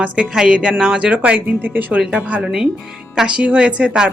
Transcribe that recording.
আজকে খাইয়ে দেন। নামাজেরও কয়েকদিন থেকে শরীরটা ভালো নেই, কাশি হয়েছে।